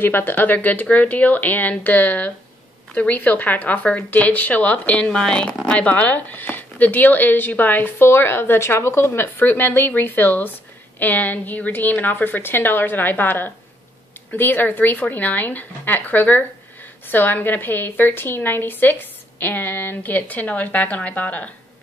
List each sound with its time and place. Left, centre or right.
0.0 s speech: left